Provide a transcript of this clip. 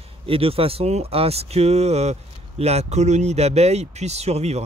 et de façon à ce que la colonie d'abeilles puisse survivre.